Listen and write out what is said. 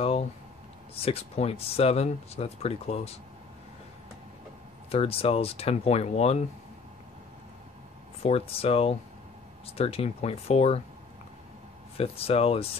6.7, so that's pretty close. Third cell is 10.1. Fourth cell is 13.4. Fifth cell is